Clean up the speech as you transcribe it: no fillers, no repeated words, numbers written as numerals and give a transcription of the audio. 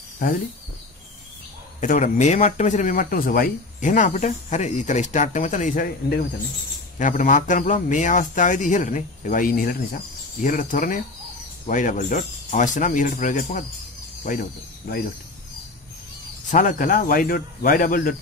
පැහැදිලි? එතකොට මේ මට්ටමේ සිට මේ මට්ටම උස y. එහෙනම් අපිට හරි ඊතල ස්ටාර්ට් එක මෙතන, ඊතල එන්ඩ් එක මෙතන නේ. දැන් අපිට මාක් කරන්න පුළුවන් මේ අවස්ථාවේදී ඉහළට නේ. ඒ y ඉන්නේ ඉහළට නිසා ඉහළට ත්වරණය y double dot අවශ්‍ය නම් ඉහළට ප්‍රවේගයත් මොකද්ද? Y dot y dot. සලකලා y dot y double dot.